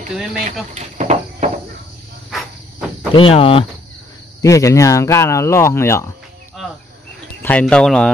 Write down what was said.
Cái nhà đi cho nhà cá nó lo không vậy? Thành đâu là.